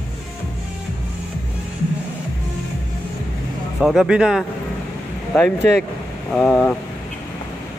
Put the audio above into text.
So gabi na. Time check.